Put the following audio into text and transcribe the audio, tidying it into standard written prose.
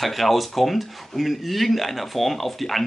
rauskommt, um in irgendeiner Form auf die